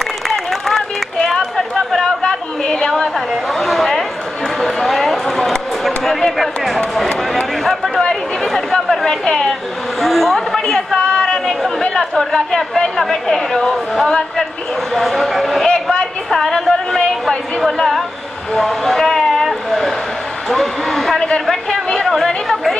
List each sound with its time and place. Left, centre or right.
0.3 s chatter: centre
4.6 s a sound: centre
8.0 s a man's voice: centre
11.1 s chatter: centre
12.0 s a man's voice: centre
15.6 s a sound: centre
16.3 s speech: centre
18.5 s speech: centre
19.4 s a sound: centre
20.4 s a man's voice: centre
21.5 s chatter: centre